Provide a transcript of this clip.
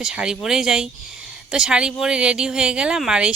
শাড়ি পরেই যাই। তো শাড়ি পরে রেডি হয়ে গেলাম। আর এই